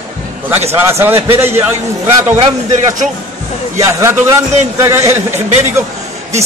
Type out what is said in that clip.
Total, que se va a la sala de espera y hay un rato grande el gachón. Y al rato grande entra el médico.